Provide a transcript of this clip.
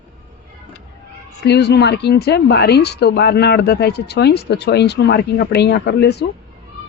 સ્લીવ્સનું marking છે 12 inch, તો 12ના અડધા થાય છે 6 ઇંચ, તો 6 ઇંચનું માર્કિંગ આપણે અહીંયા કરી લેશું.